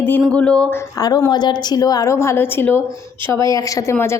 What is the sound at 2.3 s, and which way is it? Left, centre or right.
Speech, left.